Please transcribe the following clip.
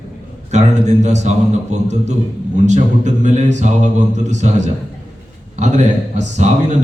ಕಾರಣದಿಂದ ಸಾವನ್ನಪ್ಪುವಂಥದ್ದು, ಮನುಷ್ಯ ಹುಟ್ಟಿದ ಮೇಲೆ ಸಾವಾಗುವಂಥದ್ದು ಸಹಜ. ಆದರೆ ಆ ಸಾವಿನ.